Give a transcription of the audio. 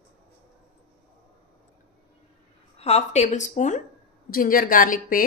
Half tablespoon ginger garlic paste.